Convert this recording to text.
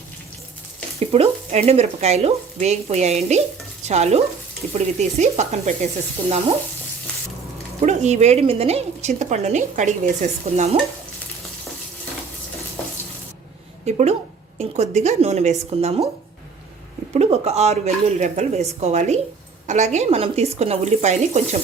ఇప్పుడు ఎండుమిరపకాయలు వేగిపోయాయండి, చాలు. ఇప్పుడు ఇవి తీసి పక్కన పెట్టేసేసుకుందాము. ఇప్పుడు ఈ వేడి మీదనే చింతపండుని కడిగి వేసేసుకుందాము. ఇప్పుడు ఇంకొద్దిగా నూనె వేసుకుందాము. ఇప్పుడు ఒక 6 వెల్లుల్లి రెబ్బలు వేసుకోవాలి. అలాగే మనం తీసుకున్న ఉల్లిపాయని కొంచెం